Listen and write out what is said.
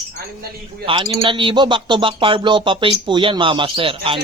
6,000 yan. 6,000, back to back Parblo Opa Pale po yan, mga master.